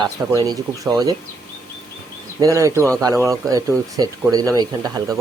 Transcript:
রাস্তা করে নিয়েছি খুব সহজে। দেখেন একটু কালো একটু সেট করে দিলাম এইখানটা হালকা।